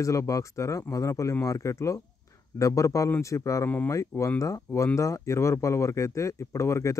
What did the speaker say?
కేజీల బాక్స్ ధర మదనపల్లి మార్కెట్లో 70 రూపాయల నుంచి ప్రారంభమై 100, 120 రూపాయల వరకు అయితే ఇప్పటి వరకు అయితే.